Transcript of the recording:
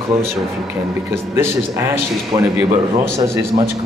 Closer if you can, because this is Ashley's point of view, but Rosa's is much